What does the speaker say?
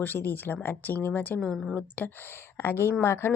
বসিয়ে দিয়েছিলাম। আর চিংড়ি মাছের নুন হলুদটা আগেই মাখানো।